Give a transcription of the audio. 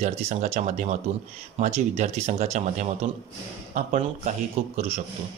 विद्यार्थी संघाच्या माध्यमातून, माजी विद्यार्थी संघाच्या माध्यमातून आपण काही खूप करू शकतो.